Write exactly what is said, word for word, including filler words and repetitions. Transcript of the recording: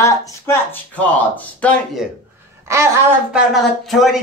Uh, scratch cards, don't you? I'll, I'll have about another twenty.